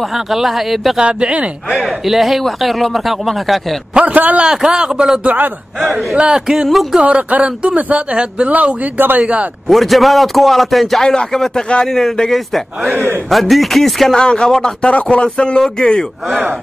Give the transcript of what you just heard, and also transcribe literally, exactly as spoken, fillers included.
Waxaan qallaha eebbe qaadicine, Ilaahay wax khayr loo markaan qumanka kaa keeno. Horta Allah kaa aqbalo ducada, laakiin muggi hore qaran dumisaad ahayd bilowgii gabaygaaga. War jabhadaad ku waalateen jacayl wax kama taqaaninayna dhegaysta. Haddii kiiskan aan qabo dhakhtaro kulansan loo geeyo.